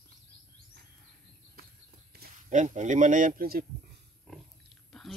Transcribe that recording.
Yan, panglima na yan, Prinsip.